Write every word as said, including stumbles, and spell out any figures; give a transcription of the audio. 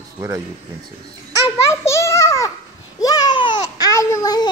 Where are you, princess? I'm right here! Yeah! I'm the one.